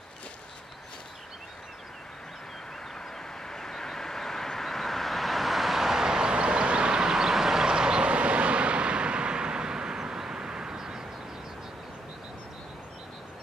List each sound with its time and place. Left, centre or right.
3.4 s vehicle: centre
6.3 s vehicle: right